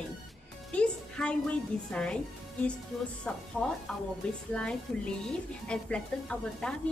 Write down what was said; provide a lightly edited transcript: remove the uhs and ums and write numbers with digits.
This high waist design is to support our waistline to lift and flatten our tummy.